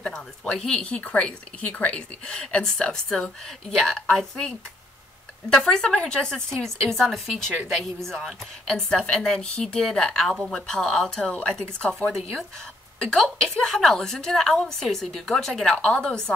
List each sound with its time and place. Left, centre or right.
0.0 s a woman's voice: centre
0.9 s a woman's voice: left
13.0 s a woman's voice: centre